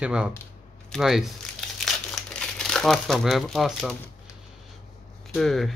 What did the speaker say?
Came out. Nice. Awesome, man. Awesome. Okay.